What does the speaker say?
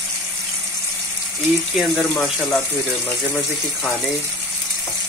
ईद के अंदर माशाल्लाह फिर मज़े मज़े के खाने।